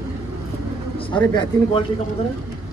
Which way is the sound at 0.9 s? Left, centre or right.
Centre.